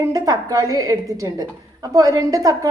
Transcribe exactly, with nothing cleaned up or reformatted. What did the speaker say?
രണ്ട് തക്കാളി എടുത്തിട്ടുണ്ട്. അപ്പോൾ രണ്ട് തക്കാളി.